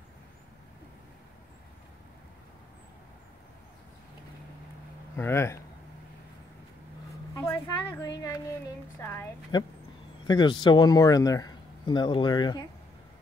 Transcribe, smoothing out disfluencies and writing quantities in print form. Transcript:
All right. Well, I found a green onion inside. Yep. I think there's still one more in there, in that little area. Here.